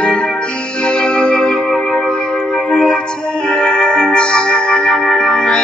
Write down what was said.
You rotates.